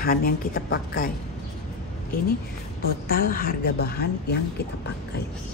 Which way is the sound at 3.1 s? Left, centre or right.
Left.